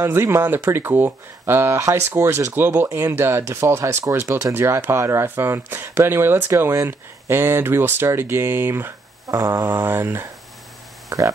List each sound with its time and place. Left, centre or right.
0.0 s speech: right
9.3 s a sound: right
9.7 s speech: right
11.1 s speech: right